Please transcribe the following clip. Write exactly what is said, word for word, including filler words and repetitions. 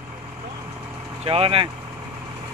John.